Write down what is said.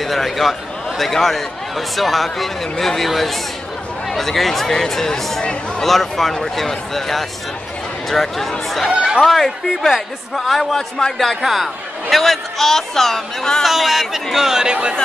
That they got it. I was so happy. The movie was a great experience. It was a lot of fun working with the cast and directors and stuff. All right, feedback. This is for iWatchMike.com. It was awesome. It was so effing good. It was